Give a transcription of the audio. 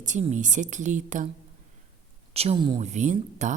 Місяць літа. Чому він так?